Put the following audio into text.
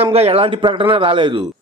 గా ఎలాంటి ప్రకటన రాలేదు.